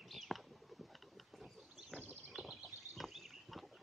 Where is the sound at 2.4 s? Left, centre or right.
Right.